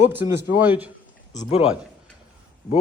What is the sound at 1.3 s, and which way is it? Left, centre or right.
Speech, centre.